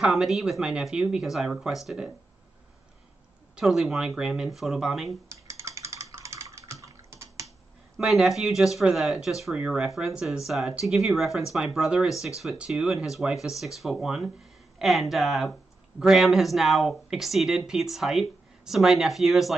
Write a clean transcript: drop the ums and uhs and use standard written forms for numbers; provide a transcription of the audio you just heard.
Comedy with my nephew because I requested it. Totally wanted Graham in photobombing. My nephew, just for your reference, is to give you reference, my brother is 6'2" and his wife is 6'1", and Graham has now exceeded Pete's height. So my nephew is